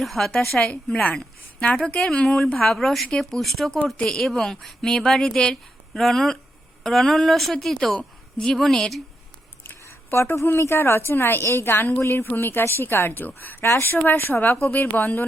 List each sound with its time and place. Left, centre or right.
0.0 s a woman's voice: centre
9.6 s a sound: left
10.4 s a woman's voice: left
13.7 s a woman's voice: left